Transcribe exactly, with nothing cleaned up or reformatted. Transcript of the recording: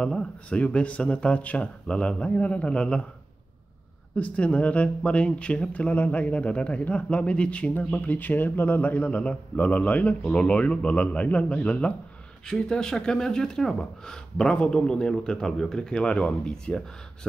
La, să iubesc sănătatea, la la la la la la la la. Îs tânără, mare încept, la la la la la la la la, la medicină mă pricep, la la la la la la, la la la la la la la la la la la la la. Și uite așa că merge treaba. Bravo, domnul Nelu Tătalu, eu cred că el are o ambiție să